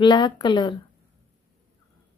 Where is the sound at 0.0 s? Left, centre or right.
Centre.